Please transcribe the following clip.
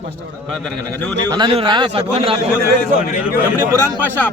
అన్న నువ్వు రా, పట్టుకొని రా. ఎండి బురాన్ పాషా.